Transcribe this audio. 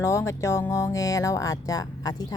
ร้องกระจองงอแงเราอาจจะอธิษฐาน